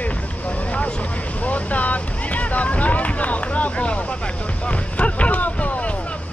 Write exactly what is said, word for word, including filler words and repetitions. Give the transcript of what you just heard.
O tak, Brawo, brawo! Brawo!